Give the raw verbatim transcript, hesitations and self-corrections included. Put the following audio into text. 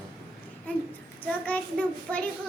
અને ચોકલેટનું પડીકું.